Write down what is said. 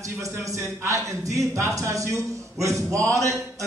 Verse 7 says, I indeed baptize you with water.